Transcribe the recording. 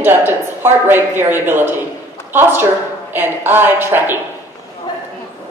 Conductance, heart rate variability, posture, and eye tracking.